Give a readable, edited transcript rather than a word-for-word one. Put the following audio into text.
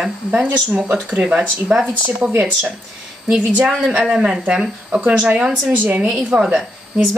Będziesz mógł odkrywać i bawić się powietrzem, niewidzialnym elementem okrążającym ziemię i wodę.